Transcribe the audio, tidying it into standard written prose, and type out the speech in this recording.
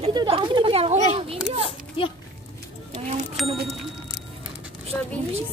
Kita udah ahli pakai alkohol. Iya. Yang sana. Gak bisa.